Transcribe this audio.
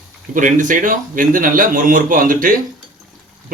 இப்போ ரெண்டு சைடும் வெந்து நல்லா மொறுமொறுப்பாக வந்துட்டு.